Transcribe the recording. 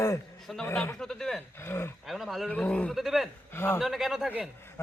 সুন্দর মতো প্রশ্ন উত্তর দিবেন? এখনো ভালো করে প্রশ্ন উত্তর দিবেন? আপনি ওখানে কেন থাকেন?